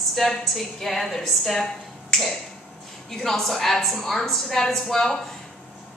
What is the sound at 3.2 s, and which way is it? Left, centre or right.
A woman's voice, centre.